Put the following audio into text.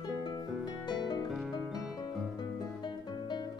(no speech)